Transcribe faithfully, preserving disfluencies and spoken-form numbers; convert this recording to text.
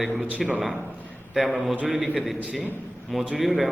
এগুলো ছিল না, তাই আমরা মজুরি লিখে দিচ্ছি। মজুরিও।